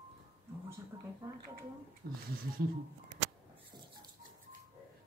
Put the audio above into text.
Nggak usah pakai kaset ya.